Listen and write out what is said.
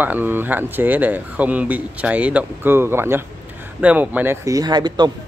Bạn hạn chế để không bị cháy động cơ các bạn nhé. Đây là một máy nén khí 2 pít tông.